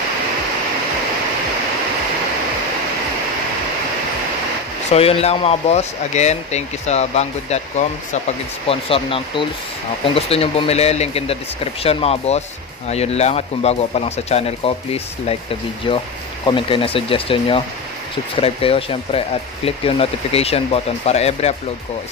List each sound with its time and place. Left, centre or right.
4.9 s speech: left
8.6 s speech: left